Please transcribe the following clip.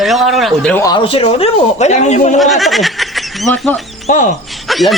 Dalawang araw na. Oh, 2 araw, sir. Oh, di mo. Kailangan niya bumuhat. Buhat mo. Oo. Ilan?